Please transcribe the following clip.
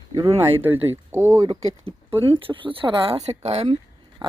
이런 아이들도 있고, 이렇게 이쁜 춥수철화 색감.